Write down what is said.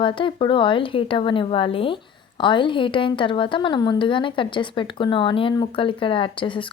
తర్వాత ఇప్పుడు oil heat అవ్వనివ్వాలి. Oil heat అయిన తర్వాత మనం ముందుగానే కట్ చేసి పెట్టుకున్న ఆనియన్ ముక్కలు ఇక్కడ యాడ్ చేసేసుకోవాలి.